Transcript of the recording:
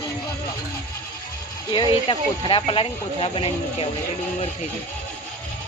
એ ત્યાં કોથળા પલાળીને કોથળા બનાવીને મૂક્યા હોય એટલે ડુંગર થઈ જાય.